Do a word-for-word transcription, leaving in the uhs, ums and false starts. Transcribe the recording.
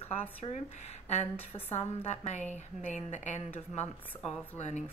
Classroom, and for some that may mean the end of months of learning.